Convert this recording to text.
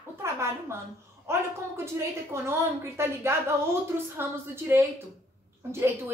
O trabalho humano. Olha como que o direito econômico está ligado a outros ramos do direito. O direito